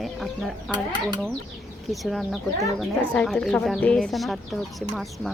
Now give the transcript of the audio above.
আপনার আর কোনো কিছু রান্না করতে হবে না। আর এই ডালিমের স্বাদটা হচ্ছে মাছ।